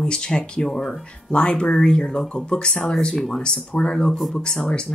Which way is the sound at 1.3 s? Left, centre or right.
Centre.